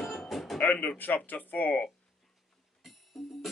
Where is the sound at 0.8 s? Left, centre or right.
Left.